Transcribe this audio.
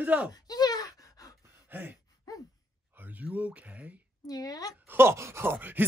Yeah. Hey, are you okay? Yeah. Oh, he's